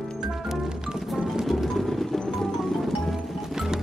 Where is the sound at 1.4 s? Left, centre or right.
Centre.